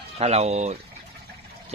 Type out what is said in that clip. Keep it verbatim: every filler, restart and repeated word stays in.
ถ้าเรา